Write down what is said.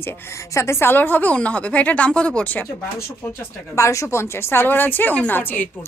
সাথে সালোয়ার হবে, ওড়না হবে। ভাই, এটার দাম কত পড়ছে? 1250 টাকা। 1250। সালোয়ার আছে, ওড়না আছে।